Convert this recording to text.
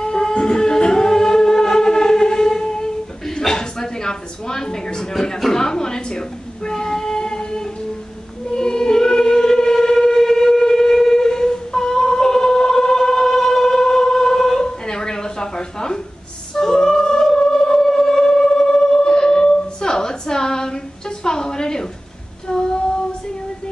So we're just lifting off this one finger. So now we have thumb, 1 and 2. Re, mi, fa. And then we're going to lift off our thumb. Good. So let's just follow what I do. Do, sing it with me.